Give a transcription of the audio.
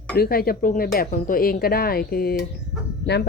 หรือใครจะปรุงในแบบของตัวเองก็ได้คือ น้ำ